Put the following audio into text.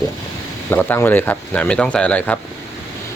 เราก็ตั้งไว้เลยครับนะไม่ต้องใส่อะไรครับ